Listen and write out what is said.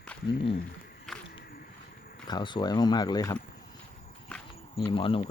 ขาวสวยมากๆเลยครับ นี่หมอหนุ่ม